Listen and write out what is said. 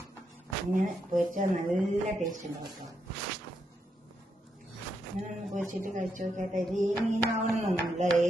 ഇങ്ങനെ പൊരിച്ചാൽ നല്ല ടേസ്റ്റ് ഉണ്ടാവും കേട്ടോ. ഇങ്ങനെ ഒന്ന് പൊരിച്ചിട്ട് കഴിച്ചു നോക്കിയാട്ടെ. ഇത് ഈ മീനാവണമെന്നൊന്നുമില്ല.